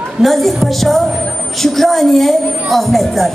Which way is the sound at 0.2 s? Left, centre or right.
Centre.